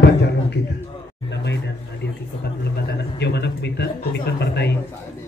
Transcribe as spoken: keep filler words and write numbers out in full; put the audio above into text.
Calon kita. Damai dan adil di Kabupaten Lembata. Nah, sejauh mana komitmen, komitmen partai?